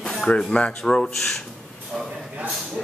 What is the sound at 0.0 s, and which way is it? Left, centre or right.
Speech, centre.